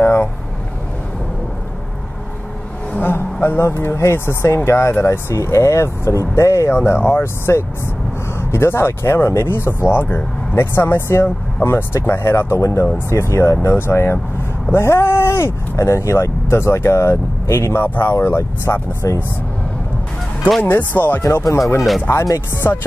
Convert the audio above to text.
Now. Oh, I love you. Hey, it's the same guy that I see every day on the R6. He does have a camera. Maybe he's a vlogger. Next time I see him, I'm gonna stick my head out the window and see if he knows who I am. I'm like, hey! And then he like does like a 80 mile per hour like slap in the face. Going this slow, I can open my windows. I make such